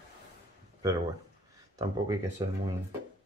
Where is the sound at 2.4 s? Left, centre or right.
Centre.